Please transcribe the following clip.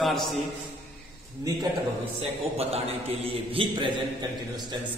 से निकट भविष्य को बताने के लिए भी present continuous tense.